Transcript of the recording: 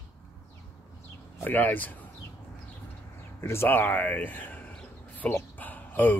Hi guys, it is I, Philip Ho.